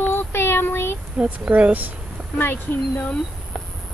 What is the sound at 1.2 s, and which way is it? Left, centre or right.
Speech, right.